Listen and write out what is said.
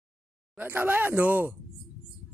É trabalhador.